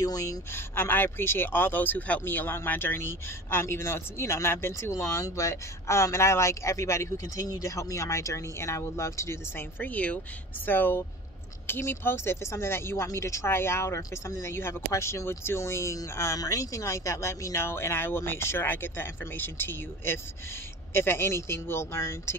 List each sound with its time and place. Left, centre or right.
0.0 s speech: left
0.5 s speech: left